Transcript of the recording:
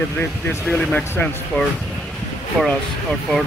This really makes sense for us or for